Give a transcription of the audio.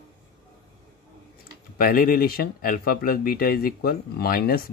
तो पहले relation alpha plus beta is equal minus।